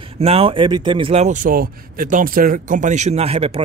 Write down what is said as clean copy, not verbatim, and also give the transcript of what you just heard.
Now everything is level, so the dumpster company should not have a problem.